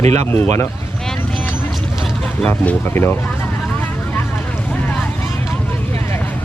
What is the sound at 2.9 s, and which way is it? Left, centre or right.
Speech, left.